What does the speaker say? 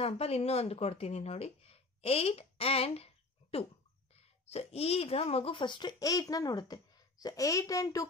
Example ಇನ್ನೂ ಒಂದು ಕೊಡ್ತೀನಿ ನೋಡಿ, 8 and 2. So ಈಗ ಮಗು ಫಸ್ಟು 8ನ ನೋಡುತ್ತೆ. So 8 and 2.